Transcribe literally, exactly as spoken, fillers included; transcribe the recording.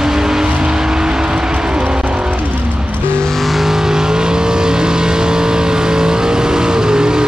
(no speech)